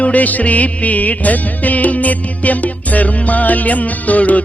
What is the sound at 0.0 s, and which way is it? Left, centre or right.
Music, left.